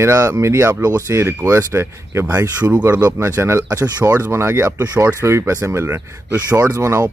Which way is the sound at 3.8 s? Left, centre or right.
Right.